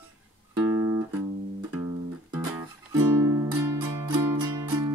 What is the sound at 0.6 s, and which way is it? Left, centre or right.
Guitar, centre.